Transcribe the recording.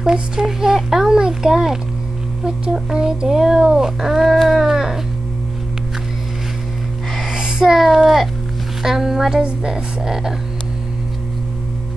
Twist her hair. Oh my god. What do I do? So, what is this?